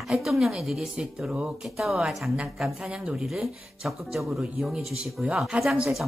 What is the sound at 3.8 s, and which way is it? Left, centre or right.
Speech, centre.